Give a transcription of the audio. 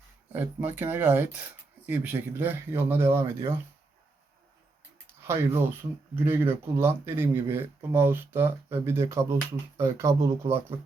Evet, makine gayet iyi bir şekilde yoluna devam ediyor. Hayırlı olsun. Güle güle kullan. Dediğim gibi bu mouse'da ve bir de kablosuz kablolu kulaklık.